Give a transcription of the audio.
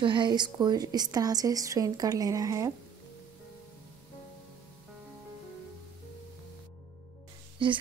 जो है इसको इस तरह से स्ट्रेन कर लेना है। जैसे।